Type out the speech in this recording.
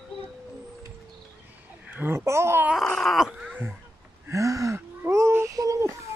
Oh!